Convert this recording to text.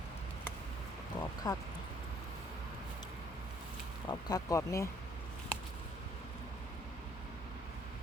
กรอบคัก กรอบคักกรอบแน่